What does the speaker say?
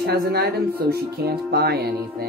Has an item, so she can't buy anything.